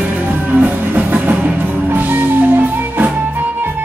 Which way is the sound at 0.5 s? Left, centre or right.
Right.